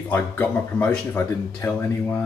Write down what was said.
I got my promotion if I didn't tell anyone.